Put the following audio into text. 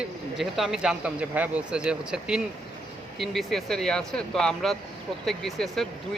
যেহেতু আমি জানতাম যে ভাইয়া বলছে যে হচ্ছে তিন বিসিএস এর ইয়ে আছে, তো আমরা প্রত্যেক বিসিএস এর দুই।